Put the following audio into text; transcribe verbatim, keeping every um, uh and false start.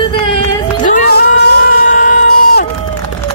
です。